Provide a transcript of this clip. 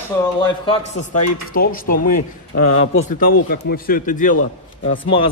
Лайфхак состоит в том, что мы после того, как мы все это дело смазали,